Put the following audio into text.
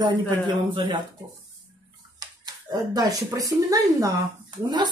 Не по делам зарядку. Дальше, про семена льна. У нас